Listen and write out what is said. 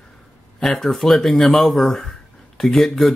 After flipping them over to get good